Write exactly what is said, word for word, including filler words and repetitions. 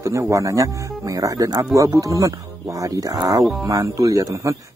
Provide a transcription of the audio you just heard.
Warnanya merah dan abu-abu teman-teman. Wadidaw, mantul ya teman-teman.